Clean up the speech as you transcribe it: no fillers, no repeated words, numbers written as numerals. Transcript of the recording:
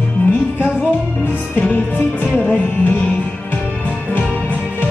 Никого не встретите родней.